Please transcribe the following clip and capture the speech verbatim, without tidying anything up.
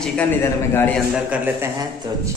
Chicken इधर में गाड़ी अंदर कर लेते हैं। तो।